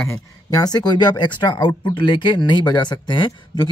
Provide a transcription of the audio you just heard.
है। यहाँ से कोई भी आप एक्स्ट्रा आउटपुट लेके नहीं बजा सकते हैं, जो कि।